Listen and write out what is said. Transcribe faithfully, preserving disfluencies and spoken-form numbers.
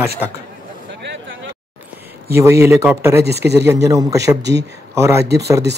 आज तक। ये वही हेलीकॉप्टर है जिसके जरिए अंजना ओम कश्यप जी और राजदीप सरदेसाई।